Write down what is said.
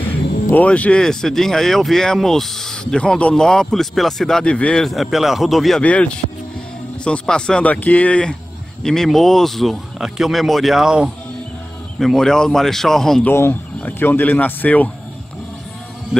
Hoje, Cidinha e eu viemos de Rondonópolis pela Cidade Verde, pela Rodovia Verde. Estamos passando aqui em Mimoso, aqui o Memorial do Marechal Rondon, aqui onde ele nasceu.